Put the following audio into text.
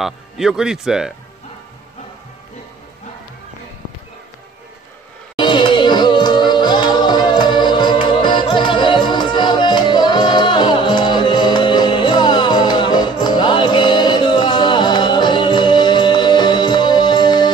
I okolice.